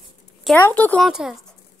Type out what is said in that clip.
Get out the contest.